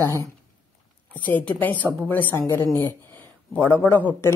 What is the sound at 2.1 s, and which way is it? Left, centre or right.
Speech, left.